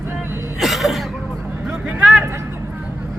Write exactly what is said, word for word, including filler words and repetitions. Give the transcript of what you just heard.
Blue finger.